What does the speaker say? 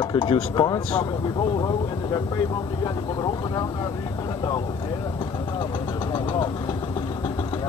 Produced parts. Volvo en er zijn twee man die zijn die van de ronde nou naar de.